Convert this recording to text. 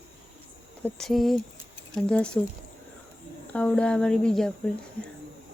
પછી આ જાસૂદ, આવડા વળી બીજા ફૂલ છે.